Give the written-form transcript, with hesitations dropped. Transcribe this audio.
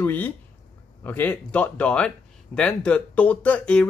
3, okay, dot dot, then the total area.